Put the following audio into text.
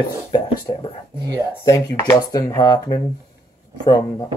Backstabber. Yes. Thank you, Justin Hockman from